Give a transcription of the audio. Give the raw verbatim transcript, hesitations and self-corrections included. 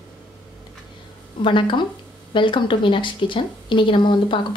வணக்கம், welcome to Meenakshi kitchen. இன்றைக்கி நம்ம வந்து பார்க்க